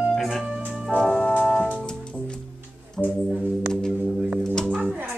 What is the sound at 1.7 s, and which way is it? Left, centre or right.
Music, centre.